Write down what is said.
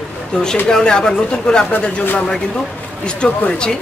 তো সেই কারণে আবার নতুন করে আপনাদের জন্য আমরা কিন্তু স্টক করেছি।